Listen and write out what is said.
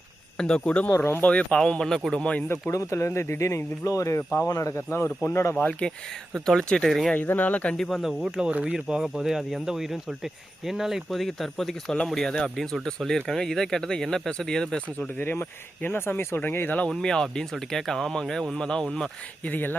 இந்த குடும்பம் ரொம்பவே பாவம் பண்ண குடும்பம். இந்த குடும்பத்துலேருந்து திடீர்னு இவ்வளோ ஒரு பாவம் நடக்கிறதுனால ஒரு பொண்ணோட வாழ்க்கையை தொலைச்சிட்டு இருக்கிறீங்க. இதனால் கண்டிப்பாக அந்த வீட்டில் ஒரு உயிர் போக போகுது. அது எந்த உயிருன்னு சொல்லிட்டு என்னால் இப்போதைக்கு தற்போதைக்கு சொல்ல முடியாது அப்படின்னு சொல்லிட்டு சொல்லியிருக்காங்க. இதை கேட்டதை என்ன பேசுறது ஏது பேசுன்னு சொல்லிட்டு தெரியாமல் என்ன சாமி சொல்கிறீங்க, இதெல்லாம் உண்மையா அப்படின்னு சொல்லிட்டு கேட்க, ஆமாங்க உண்மைதான் உண்மை, இது எல்லா.